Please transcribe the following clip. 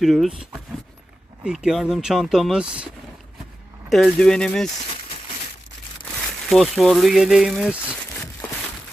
Giriyoruz. İlk yardım çantamız, eldivenimiz, fosforlu yeleğimiz.